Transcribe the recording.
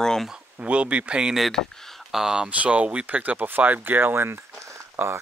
Room will be painted. So we picked up a 5-gallon